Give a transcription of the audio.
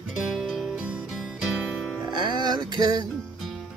Alley cat.